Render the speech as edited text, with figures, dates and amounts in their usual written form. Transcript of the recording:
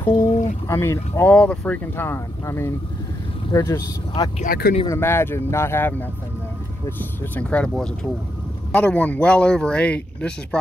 Pool, I mean, all the freaking time. I mean, they're just, I couldn't even imagine not having that thing there. It's incredible as a tool. Another one well over 8. This is probably